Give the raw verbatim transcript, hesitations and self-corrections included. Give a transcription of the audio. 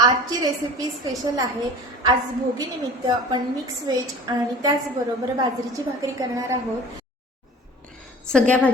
आजची recipe special आहे. आज भोगीनिमित्त आपण मिक्स व्हेज आणि त्याचबरोबर बाजरीची भाकरी करणार आहोत. सगळ्या भाज्या.